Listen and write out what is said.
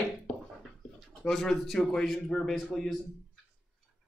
Those were the two equations we were basically using.